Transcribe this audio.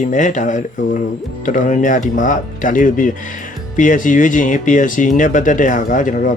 မယ်ဒါဟိုတော်တော်များများဒီမှာဒါလေးကိုပြီး PLC ရွေးချင်ရင် PLC နဲ့ပတ်သက်တဲ့ဟာကကျွန်တော်တို့က